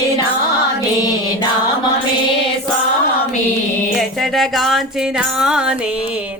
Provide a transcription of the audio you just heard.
నీ నామమే స్వామి. ఎచటగాంచిన నీ.